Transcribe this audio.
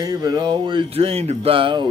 I'd always dreamed about.